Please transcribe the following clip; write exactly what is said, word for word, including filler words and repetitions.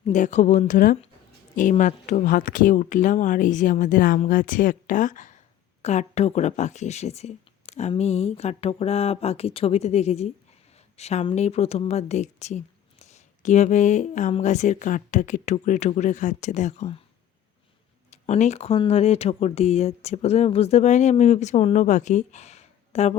দেখো বন্ধুরা, এইমাত্র ভাত খেয়ে উঠলাম, আর এই যে আমাদের আম গাছে একটা কাঠঠোকরা পাখি এসেছে। আমি কাঠঠোকরা পাখির ছবিতে দেখেছি, সামনেই প্রথমবার দেখছি কীভাবে আম গাছের কাঠটাকে ঠুকরে ঠুকরে খাচ্ছে। দেখো, অনেকক্ষণ ধরে ঠোকর দিয়ে যাচ্ছে। প্রথমে বুঝতে পারিনি, আমি ভেবেছি অন্য পাখি, তারপর।